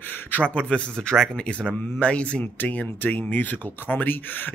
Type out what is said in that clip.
Tripod vs. the Dragon is an amazing D&D musical comedy.